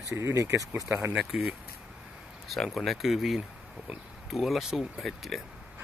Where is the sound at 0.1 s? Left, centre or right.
Right.